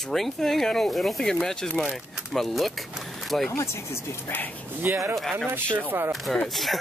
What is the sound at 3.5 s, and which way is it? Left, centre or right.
Speech, left.